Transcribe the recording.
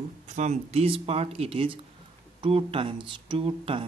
From this part it is 2 times 2 times.